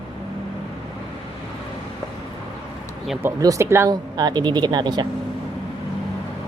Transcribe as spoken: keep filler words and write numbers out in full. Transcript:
Yan po, glue stick lang at ididikit natin siya.